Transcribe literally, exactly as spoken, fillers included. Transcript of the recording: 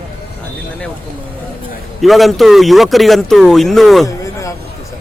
ಅಲ್ಲಿಂದನೇ ಉಟ್ಕೊಂಡು. ಇವಾಗಂತೂ ಯುವಕರಿಗಂತೂ ಇನ್ನೂ. ಆಗ್ಬಿಡ್ತೀವಿ ಸರ್.